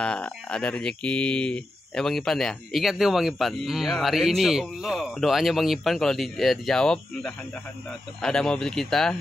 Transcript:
Ada rezeki. Bang Ipan ya? Ingat tuh Bang Ipan. Iya, hari ini doanya Bang Ipan kalau dijawab ada mobil kita.